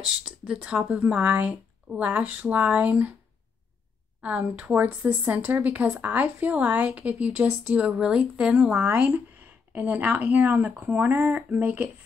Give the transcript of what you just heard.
The top of my lash line towards the center, because I feel like if you just do a really thin line and then out here on the corner make it